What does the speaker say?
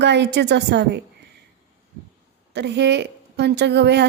गाईचेच असावे. तर हे पंचगव्य ह्या.